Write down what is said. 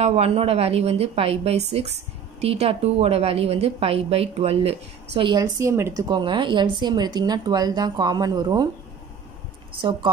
ஒன்னோட வேல்யூ வந்து by by 6, theta டூவோட வேல்யூ வந்து pi by 12. So LCM எடுத்துக்கோங்க. எல்சிஎம் எடுத்திங்கன்னா 12 தான் காமன் வரும். ஸோ.